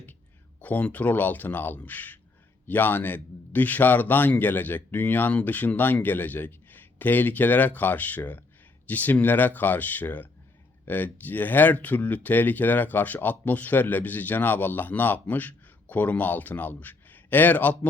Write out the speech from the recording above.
Kontrol altına almış. Yani dışarıdan gelecek, dünyanın dışından gelecek tehlikelere karşı, cisimlere karşı, her türlü tehlikelere karşı atmosferle bizi Cenab-ı Allah ne yapmış? Koruma altına almış. Eğer atmosfer